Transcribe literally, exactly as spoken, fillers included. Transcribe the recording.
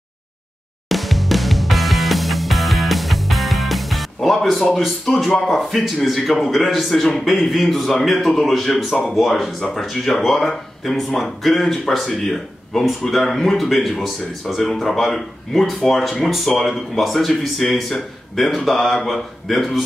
Olá pessoal do Estúdio Aqua Fitness de Campo Grande, sejam bem-vindos à Metodologia Gustavo Borges. A partir de agora temos uma grande parceria. Vamos cuidar muito bem de vocês, fazer um trabalho muito forte, muito sólido, com bastante eficiência, dentro da água, dentro dos